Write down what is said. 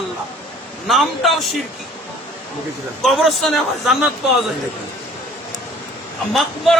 আল্লাহ নামটাও শিরকি। কবরস্থানে আবার জান্নাত পাওয়া যায়। মাকবরা।